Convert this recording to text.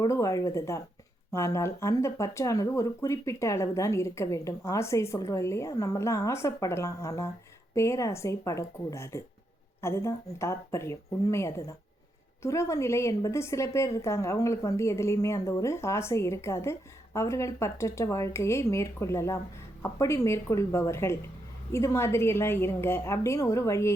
வாழ்வது தான். ஆனால் அந்த பற்றானது ஒரு குறிப்பிட்ட அளவு தான் இருக்க வேண்டும். ஆசை சொல்கிறோம் இல்லையா, நம்மெல்லாம் ஆசைப்படலாம், ஆனால் பேராசை படக்கூடாது. அதுதான் தாத்பரியம், உண்மை அதுதான். துறவு நிலை என்பது சில பேர் இருக்காங்க, அவங்களுக்கு வந்து எதுலேயுமே அந்த ஒரு ஆசை இருக்காது, அவர்கள் பற்றற்ற வாழ்க்கையை மேற்கொள்ளலாம். அப்படி மேற்கொள்பவர்கள் இது மாதிரியெல்லாம் இருங்க அப்படின்னு ஒரு வழியை.